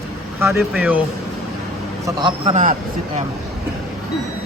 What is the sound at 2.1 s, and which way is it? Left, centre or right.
A man's voice, centre.